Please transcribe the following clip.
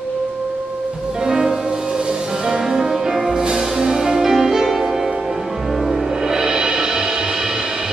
(no speech)